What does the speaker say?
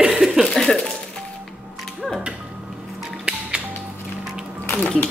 Huh. Let me keep